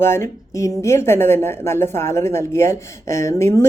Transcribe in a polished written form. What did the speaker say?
ഇന്ത്യയിൽ തന്നെ നല്ല സാലറി നൽകിയാൽ നിന്ന്.